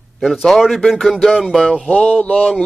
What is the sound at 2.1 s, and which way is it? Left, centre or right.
Speech, left.